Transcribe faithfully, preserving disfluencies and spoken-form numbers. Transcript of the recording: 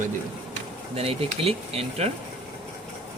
দিব। দেন এইটা click, enter.